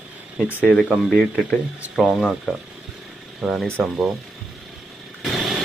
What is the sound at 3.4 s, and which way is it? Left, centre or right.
Speech, centre.